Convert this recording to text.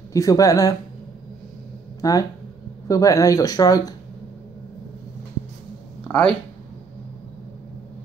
Do you feel better now? No? Feel better now you got a stroke? Eh?